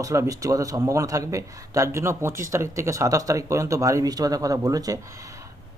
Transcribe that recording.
বৃষ্টিপাতের সম্ভাবনা থাকবে। যার জন্য 25 তারিখ থেকে 27 তারিখ পর্যন্ত ভারী বৃষ্টিপাতের কথা বলেছে।